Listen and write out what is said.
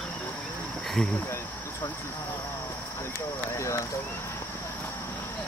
对啊。